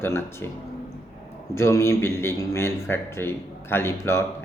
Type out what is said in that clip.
জানাচ্ছি। জমি, building, mail, factory, খালি প্লট।